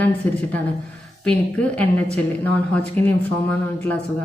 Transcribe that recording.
അനുസരിച്ചിട്ടാണ്. ഇപ്പം എനിക്ക് NHL non Hodgkin lymphoma എന്ന് പറഞ്ഞിട്ടുള്ള അസുഖം.